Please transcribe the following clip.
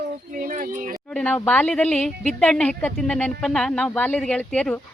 ನೋಡಿ, ನಾವು ಬಾಲ್ಯದಲ್ಲಿ ಬಿದ್ದಣ್ಣ ಹೆಕ್ಕ ತಿಂದ ನೆನಪನ್ನ ನಾವು ಬಾಲ್ಯದ ಗೆಳತಿಯರು.